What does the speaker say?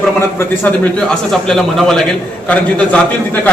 प्रमाणात प्रतिसाद मिळतोय असंच आपल्याला म्हणावं लागेल, कारण जिथं जातील तिथे.